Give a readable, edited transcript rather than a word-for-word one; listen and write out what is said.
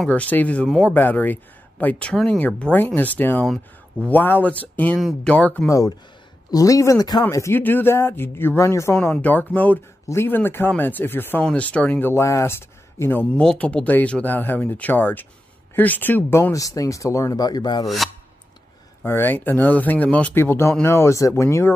Save even more battery by turning your brightness down while it's in dark mode. Leave in the comment, if you do that, you run your phone on dark mode, leave in the comments if your phone is starting to last, multiple days without having to charge. Here's two bonus things to learn about your battery. All right, another thing that most people don't know is that when you